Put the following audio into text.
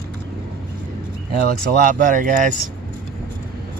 That looks a lot better, guys.